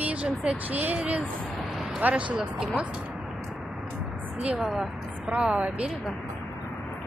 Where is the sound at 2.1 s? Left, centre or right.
Centre.